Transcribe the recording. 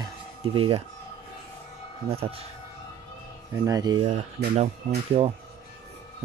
Tivi kìa. Nó thật. Bên này thì đèn đông không thiếu.